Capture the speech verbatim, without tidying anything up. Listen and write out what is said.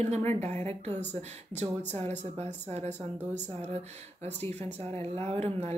പിന്നെ നമ്മുടെ directors George sir, Sebas sir, Santhosh sir, Stephen sir എല്ലാവരും നല്ല.